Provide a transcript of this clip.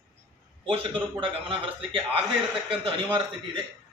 ಪೋಷಕರು ಕೂಡ ಗಮನ ಹರಿಸಲಿಕ್ಕೆ ಆಗದೇ ಇರತಕ್ಕಂಥ ಅನಿವಾರ್ಯ ಸ್ಥಿತಿ ಇದೆ.